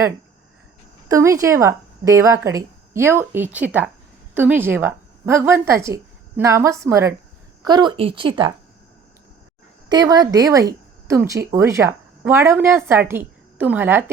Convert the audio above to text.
तुम्ही जेव्हा देवाकडे येऊ इच्छिता, तुम्ही जेव्हा भगवंताचे नामस्मरण करू इच्छिता, तेव्हा देवही तुमची ऊर्जा वाढवण्यासाठी तुम्हाला.